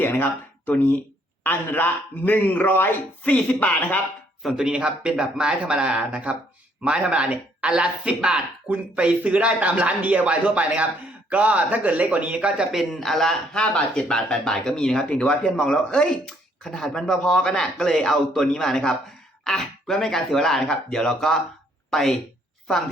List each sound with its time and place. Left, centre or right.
0.0 s speech: left
3.2 s speech: left
3.8 s speech: left
4.4 s speech: centre
12.7 s speech: centre